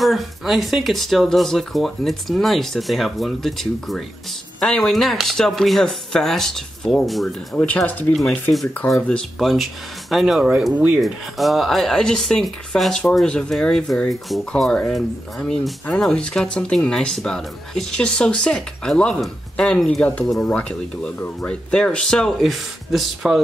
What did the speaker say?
I think it still does look cool, and it's nice that they have one of the two greats. Anyway, next up we have Fast Forward, which has to be my favorite car of this bunch. I know, right? Weird. I just think Fast Forward is a very, very cool car, and I mean, I don't know, he's got something nice about him. It's just so sick. I love him. And you got the little Rocket League logo right there. So if this is probably